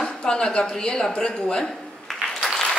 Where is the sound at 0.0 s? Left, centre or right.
Left.